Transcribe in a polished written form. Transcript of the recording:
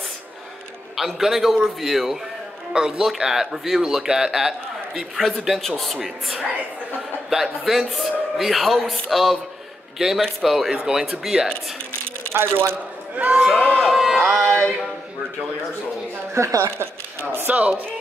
I'm gonna go review, or look at, at the presidential suites that Vince, the host of GameXpo, is going to be at. Hi, everyone. Hi. We're killing our souls. So,